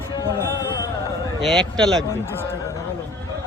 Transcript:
একটা লাগবে। 50 টাকা।